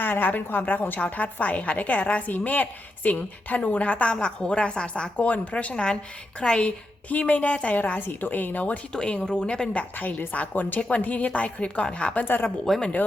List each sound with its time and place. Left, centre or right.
0.0 s a woman's voice: left
8.9 s a woman's voice: centre
12.2 s speech: left
12.7 s a woman's voice: centre